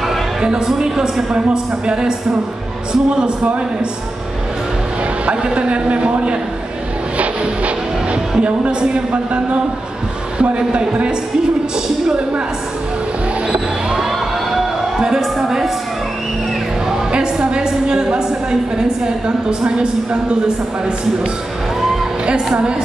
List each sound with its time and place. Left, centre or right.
0.4 s a woman's voice: centre
5.2 s a woman's voice: right
13.5 s a sound: right
14.5 s music: centre
16.9 s music: right
18.8 s a woman's voice: centre